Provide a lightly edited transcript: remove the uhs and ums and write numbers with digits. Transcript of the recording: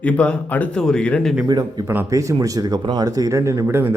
இப்போ அடுத்த ஒரு 2 நிமிடம், இப்போ நான் பேசி முடிச்சதுக்கப்புறம் அடுத்த 2 நிமிடம் இந்த